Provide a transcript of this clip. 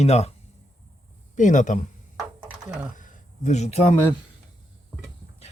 Pina. Pina tam. Wyrzucamy.